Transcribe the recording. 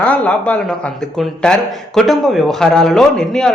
లాభాలను అందుకుంటారు. కుటుంబ వ్యవహారాలలో నిర్ణయాలు.